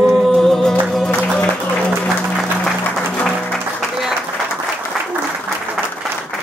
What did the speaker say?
Obrigada.